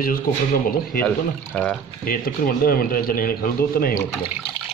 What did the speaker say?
جو ڪو فرق نه پوندو. هي جيڪو نه، هي تقريبن 10 منٽ جڏهن هن کي هلندو تڏهن هي ٿيندو.